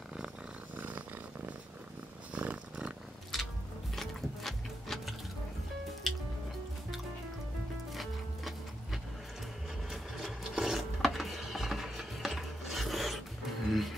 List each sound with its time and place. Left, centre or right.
0.7 s a sound: right
2.3 s purr: right
3.3 s music: centre
3.9 s sewing machine: centre
6.0 s drip: centre
7.9 s music: centre
9.8 s filing: centre
13.7 s music: centre